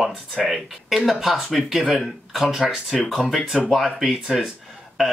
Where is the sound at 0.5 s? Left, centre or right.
Centre.